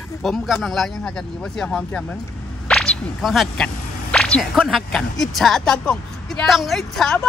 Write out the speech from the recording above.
ผมกับน้องรักยังฮักกันดี บ่เชื่อหอมแก้มเบิ่ง นี่เขาฮักกัน เนี่ยคนฮักกัน อิจฉาตากล้อง ต้องอิจฉาบ่